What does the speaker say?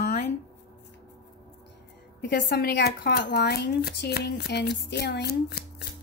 Because somebody got caught lying, cheating, and stealing.